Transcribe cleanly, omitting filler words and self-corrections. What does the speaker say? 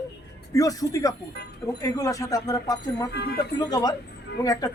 Pure সুতি কাপড়। এবং এগুলোর সাথে আপনারা পাচ্ছেন মাত্র দুইটা পিলো কভার এবং একটা।